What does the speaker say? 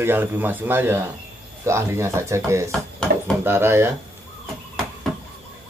Yang lebih maksimal ya ke ahlinya saja guys. Untuk sementara ya.